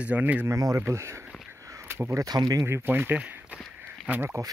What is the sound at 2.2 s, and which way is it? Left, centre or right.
Speech, right.